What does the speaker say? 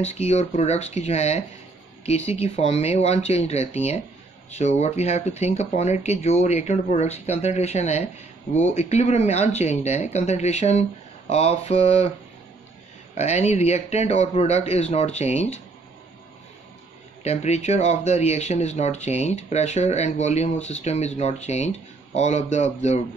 की और प्रोडक्ट्स की जो है केसी की फॉर्म में वो अनचेंज रहती हैं। So what we have to think upon it कि जो रिएक्टेंट और प्रोडक्ट्स की कंसंट्रेशन है वो इक्विलिब्रियम में अनचेंज्ड है। Concentration of any reactant or product is not changed, temperature of the reaction is not changed, pressure and volume of system is not changed, all of the observed.